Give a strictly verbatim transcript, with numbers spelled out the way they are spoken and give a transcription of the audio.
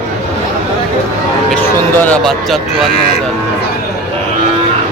বেশ সুন্দর বাচ্চা, চুয়ান্ন হাজার।